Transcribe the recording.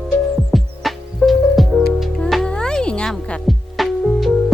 อ้ายงามคัก